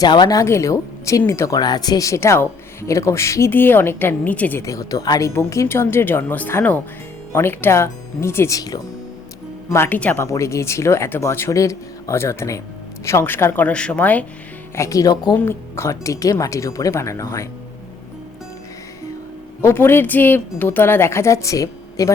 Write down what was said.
যাওয়া না গেলেও চিহ্নিত করা আছে, সেটাও এরকম সিঁড়ি দিয়ে অনেকটা নিচে যেতে হতো। আর এই বঙ্কিমচন্দ্রের জন্মস্থানও অনেকটা নিচে ছিল, মাটি চাপা পড়ে গিয়েছিল এত বছরের অযত্নে। সংস্কার করার সময় একই রকম ঘরটিকে মাটির ওপরে বানানো হয়। ওপরের যে দোতলা দেখা যাচ্ছে, এবার।